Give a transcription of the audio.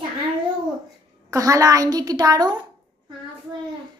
कहाँ लाएंगे कीटाणु?